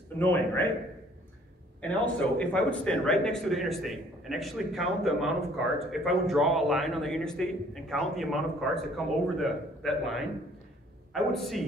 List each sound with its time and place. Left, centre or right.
0.2 s a man's voice: centre
1.8 s a man's voice: centre